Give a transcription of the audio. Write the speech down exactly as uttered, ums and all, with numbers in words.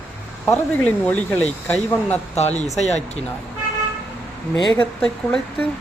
பறவைகளின் ஒலிகளை கைவண்ணத்தால் இசையாக்கினாய். மேகத்தை குழைத்து.